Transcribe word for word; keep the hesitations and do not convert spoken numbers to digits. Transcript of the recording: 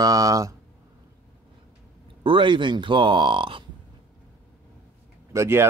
Uh, Ravenclaw. But yeah,